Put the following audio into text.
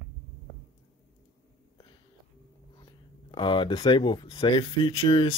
Disable save features.